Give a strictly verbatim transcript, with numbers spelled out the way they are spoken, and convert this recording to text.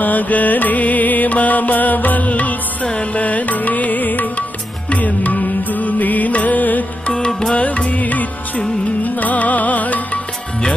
മകനേ മമ വത്സലനേ, എന്തു നിനക്കു ഭവിച്ചിന്നാൾ?